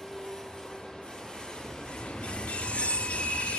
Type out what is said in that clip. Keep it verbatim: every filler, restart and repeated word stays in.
(no speech)